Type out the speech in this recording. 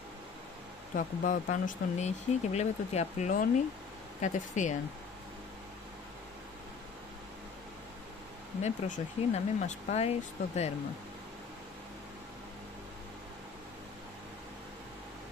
Το ακουμπάω επάνω στο νύχι και βλέπετε ότι απλώνει κατευθείαν. Με προσοχή να μην μας πάει στο δέρμα.